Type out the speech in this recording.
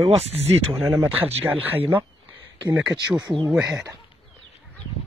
وسط الزيتون. أنا ما دخلتش كاع الخيمة كما كتشوفوا هو هذا.